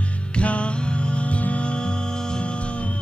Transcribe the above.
Come.